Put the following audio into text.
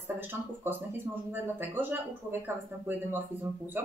Powstawie szczątków kostnych jest możliwe dlatego, że u człowieka występuje dymorfizm płciowy.